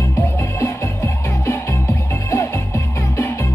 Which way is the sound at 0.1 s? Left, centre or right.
Left.